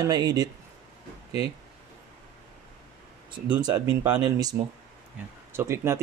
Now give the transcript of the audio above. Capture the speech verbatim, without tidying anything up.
May edit. Okay. So, dun sa admin panel mismo. Yan. So click natin.